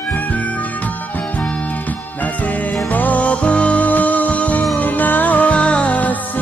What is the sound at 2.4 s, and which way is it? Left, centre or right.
Music, left.